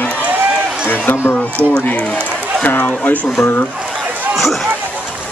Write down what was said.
And number 40, Cal Eisenberger.